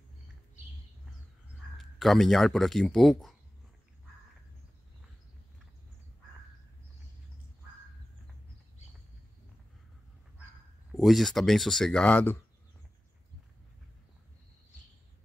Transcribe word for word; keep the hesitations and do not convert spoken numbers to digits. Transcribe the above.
Caminhar por aqui um pouco. Hoje está bem sossegado.